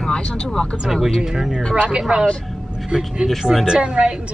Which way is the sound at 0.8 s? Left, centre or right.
Centre.